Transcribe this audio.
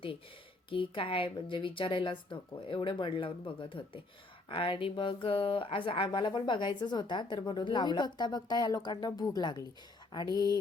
की काय म्हणजे विचारायलाच नको, एवढे मन लावून बघत होते. आणि मग असं आम्हाला पण बघायचंच होता, तर म्हणून लावला. बघता बघता या लोकांना भूक लागली आणि.